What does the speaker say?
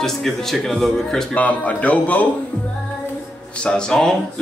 Just to give the chicken a little bit crispy. Adobo, sazon.